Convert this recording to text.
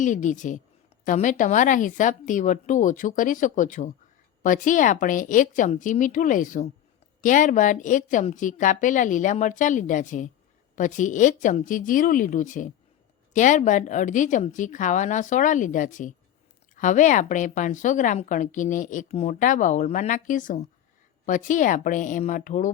લીધી છે. તમે તમારા હિસાબથી વધતું ઓછું કરી શકો છો. પછી આપણે 1 ચમચી મીઠું લઈશું. ત્યારબાદ 1 ચમચી કાપેલા લીલા મરચાં લીધા છે. પછી 1 ચમચી જીરું લીધું છે. ત્યારબાદ અડધી ચમચી ખાવાના સોડા લીધા છે. હવે આપણે 500 ગ્રામ કણકીને એક મોટા બાઉલમાં નાખીશું. પછી આપણે એમાં થોડું